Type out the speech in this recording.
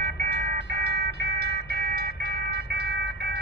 (no speech)